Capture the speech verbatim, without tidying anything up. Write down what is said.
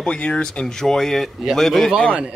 Couple years, enjoy it, live Yeah, move it, and on.